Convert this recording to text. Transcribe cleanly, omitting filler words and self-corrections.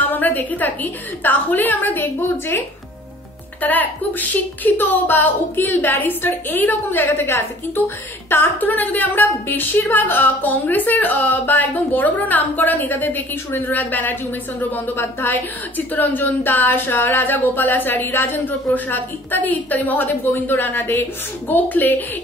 আমরা দেখে থাকি, তাহলেই আমরা দেখব যে তারা খুব শিক্ষিত বা উকিল, ব্যারিস্টার এইরকম জায়গা থেকে আসে। কিন্তু তার তুলনায় যদি আমরা বেশিরভাগ কংগ্রেসের বা একদম বড় বড় নাম করা নেতাদের দেখি, সুরেন্দ্রনাথ ব্যানার্জি, উমেশচন্দ্র বন্দ্যোপাধ্যায়, চিত্তরঞ্জন দাস, রাজা গোপালাচারী, রাজেন্দ্র প্রসাদ ইত্যাদি ইত্যাদি, মহাদেব গোবিন্দ রানাডে, গোখলে,